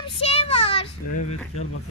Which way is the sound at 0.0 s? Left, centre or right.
Centre.